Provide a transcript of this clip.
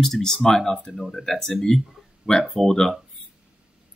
To be smart enough to know that that's in the web folder.